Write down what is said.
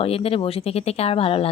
কদিন ধরে বসে থেকে থেকে আর ভালো লাগে।